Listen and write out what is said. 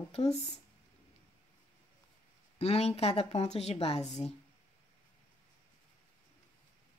Altos, um em cada ponto de base.